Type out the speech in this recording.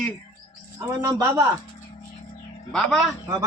আমার নাম বাবা। বাবা?